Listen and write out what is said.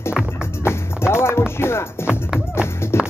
Давай, мужчина!